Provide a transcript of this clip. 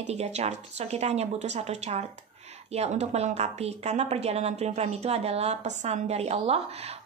Tiga chart, so kita hanya butuh satu chart ya untuk melengkapi, karena perjalanan twin flame itu adalah pesan dari Allah.